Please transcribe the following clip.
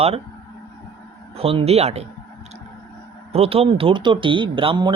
ফন্দি আঁটে। প্রথম ধূর্তটি ব্রাহ্মণের।